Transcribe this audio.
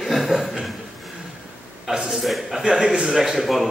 I suspect. I think this is actually a bottle.